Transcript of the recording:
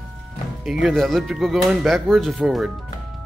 You hear that elliptical going backwards or forward?